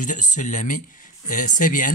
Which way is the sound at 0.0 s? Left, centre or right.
Left.